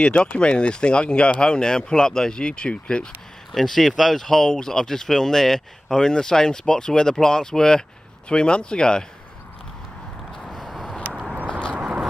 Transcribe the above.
You're documenting this thing, I can go home now and pull up those YouTube clips and see if those holes that I've just filmed there are in the same spots where the plants were 3 months ago.